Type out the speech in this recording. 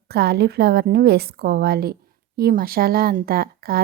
కాలీఫ్లవర్ని వేసుకోవాలి. ఈ మసాలా అంతా.